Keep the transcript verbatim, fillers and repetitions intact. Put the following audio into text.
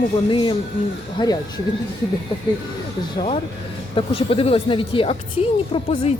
Вони м, гарячі, від них іде такий жар. Також я подивилась, навіть є акційні пропозиції.